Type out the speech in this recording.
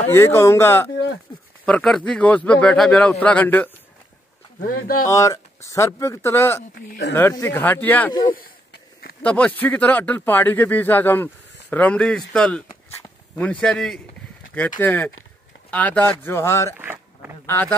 ये कहूँगा, प्रकृति की गोद में बैठा मेरा उत्तराखंड और सर्प की तरह लहरती घाटियां, तपस्वी की तरह अटल पहाड़ी के बीच आज हम रमणीय स्थल मुनस्यारी कहते हैं। आधा जोहार आधा।